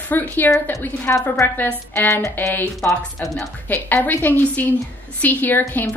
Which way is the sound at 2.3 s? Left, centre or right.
Left.